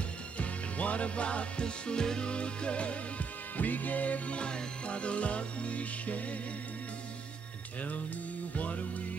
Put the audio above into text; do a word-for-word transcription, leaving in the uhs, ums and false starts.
And what about this little girl we gave life by the love we shared? And tell me, what are we?